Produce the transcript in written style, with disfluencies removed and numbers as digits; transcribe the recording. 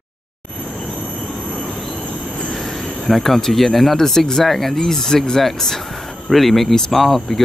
And I come to yet another zigzag, and these zigzags really make me smile because